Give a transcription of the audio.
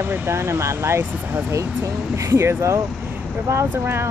Ever done in my life since I was 18 years old revolves around.